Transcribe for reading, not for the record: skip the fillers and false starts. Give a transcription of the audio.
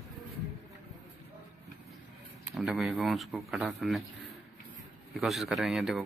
अब देखो ये उसको खड़ा करने की कोशिश कर रहे हैं। ये देखो।